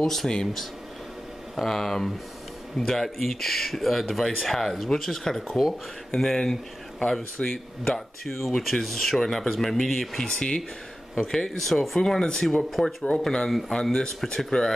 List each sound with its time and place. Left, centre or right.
0.0 s speech: centre
1.5 s speech: centre
5.5 s speech: centre
6.1 s speech: centre
12.0 s speech: centre